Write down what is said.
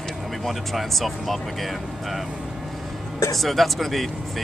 And we want to try and soften them up again. So that's going to be